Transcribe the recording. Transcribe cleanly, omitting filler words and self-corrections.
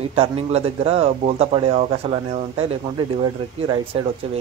ఈ టర్నింగ్ల దగ్గర బోల్తా పడే అవకాశాలు అనేవి ఉంటాయి. లేకుంటే డివైడర్కి రైట్ సైడ్ వచ్చే.